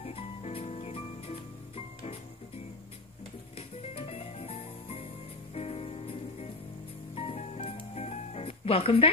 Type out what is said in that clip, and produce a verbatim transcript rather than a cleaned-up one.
Welcome back.